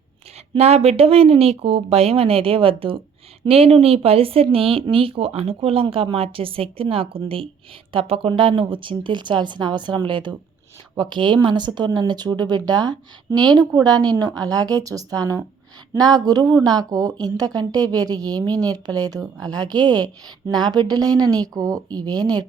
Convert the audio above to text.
నా బిడ్డవైన నీకు భయం అనేదే వద్దు. నేను నీ పరిస్థితిని నీకు అనుకూలంగా మార్చే శక్తి నాకుంది. తప్పకుండా నువ్వు చింతించాల్సిన అవసరం లేదు. ఒకే మనసుతో నన్ను చూడు బిడ్డ, నేను కూడా నిన్ను అలాగే చూస్తాను. నా గురువు నాకు ఇంతకంటే వేరు ఏమీ నేర్పలేదు. అలాగే నా బిడ్డలైన నీకు ఇవే నేర్పు.